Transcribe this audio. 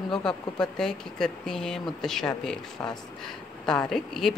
हम लोग आपको पता है कि करते हैं मुतशाबिह अल्फाज। तारिक ये।